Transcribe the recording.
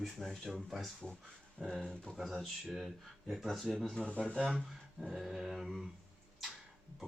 Chciałbym Państwu pokazać, jak pracujemy z Norbertem.